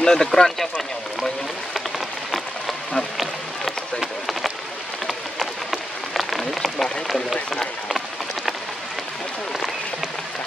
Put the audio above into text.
នៅតែក្រាន់ចាំខ្ញុំបើខ្ញុំអត់ស្អីទៅនេះច្បាស់ហើយក៏លើស្អាតហើយ។